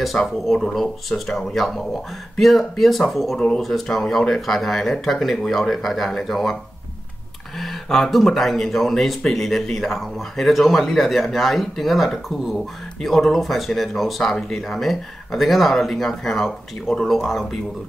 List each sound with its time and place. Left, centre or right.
0.0 s speech: centre
3.3 s speech: centre
3.6 s speech: centre
7.5 s speech: centre